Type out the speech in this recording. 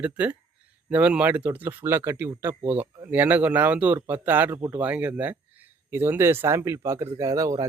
எடுத்து இந்த மாதிரி மாடி தோட்டத்தில் ஃபுல்லாக கட்டி விட்டால் போதும். எனக்கு நான் வந்து ஒரு 10 ஆர்டர் போட்டு வாங்கியிருந்தேன். இது வந்து சாம்பிள் பார்க்குறதுக்காக தான் ஒரு.